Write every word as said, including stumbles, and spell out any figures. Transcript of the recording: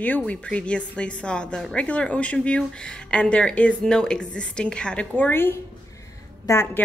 View. We previously saw the regular ocean view, and there is no existing category that